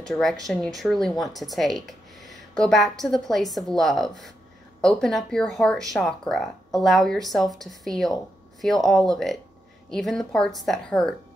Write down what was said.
Direction you truly want to take. Go back to the place of love. Open up your heart chakra. Allow yourself to feel. Feel all of it, even the parts that hurt.